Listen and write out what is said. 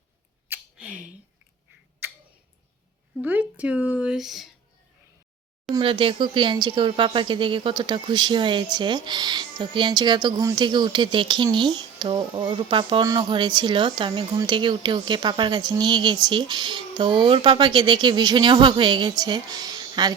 বুটুস। তোমরা দেখো ক্রিয়াঞ্চিকা ওর পাপাকে দেখে কতটা খুশি হয়েছে। তো ক্রিয়াঞ্চিকা তো ঘুম থেকে উঠে দেখেনি, তো ওর পাপা অন্য ঘরে ছিল, তো আমি ঘুম থেকে উঠে ওকে পাপার কাছে নিয়ে গেছি। তো ওর পাপাকে দেখে ভীষণই অবাক হয়ে গেছে। আর।